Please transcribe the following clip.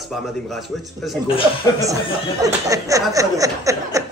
Ṣṣbeɛ ma d imɣar cwiṭ, bac nqul.